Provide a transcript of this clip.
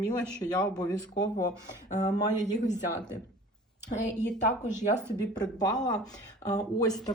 Що я обов'язково маю їх взяти. І також я собі придбала ось таку.